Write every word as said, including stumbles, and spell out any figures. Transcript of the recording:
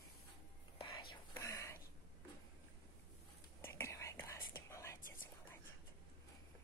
Баю, бай. Закрывай глазки, молодец, молодец.